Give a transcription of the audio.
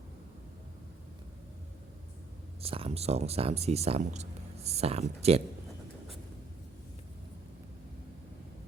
32 34 36 37